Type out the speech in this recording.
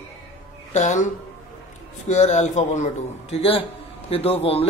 Tan square alpha upon में 2, ठीक है। ये दो फॉर्मूले।